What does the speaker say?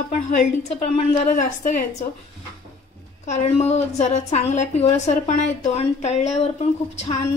आपण हळदीचं प्रमाण जरा जास्त घ्यायचं, कारण मग जरा चांगला पिवळसरपणा येतो आणि तळल्यावर पण खूप छान.